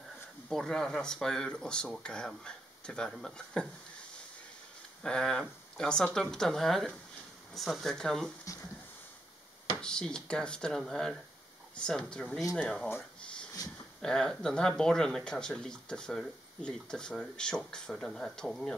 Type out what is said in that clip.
Borra, raspa ur och så åka hem till värmen. Jag har satt upp den här så att jag kan kika efter den här centrumlinjen jag har. Den här borren är kanske lite för tjock för den här tången.